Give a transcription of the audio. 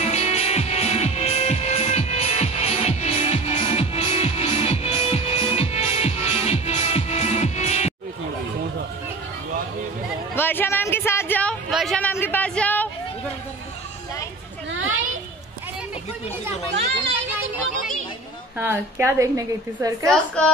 वर्षा ma'am के साथ जाओ, वर्षा मैम के पास जाओ। हाँ, क्या देखने गई थी? सर्कस।